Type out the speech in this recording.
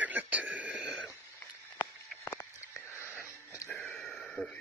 Devlet.